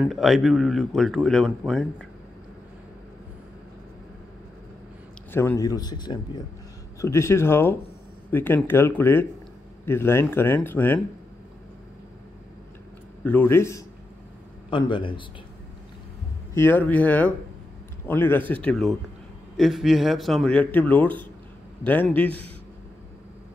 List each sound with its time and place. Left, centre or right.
0.0 s speech: centre
5.3 s a man's voice: centre
13.2 s a man's voice: centre
16.5 s a man's voice: centre